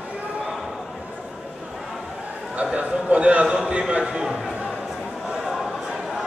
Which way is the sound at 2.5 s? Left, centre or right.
Right.